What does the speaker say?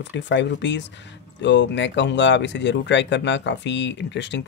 55 rupees। तो मैं कहूँगा आप इसे ज़रूर ट्राई करना, काफ़ी इंटरेस्टिंग।